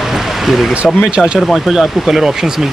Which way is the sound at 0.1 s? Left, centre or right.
Centre.